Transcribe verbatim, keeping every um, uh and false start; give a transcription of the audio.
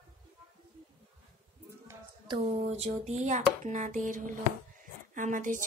তো যদি আপনাদের হলো আমাদের।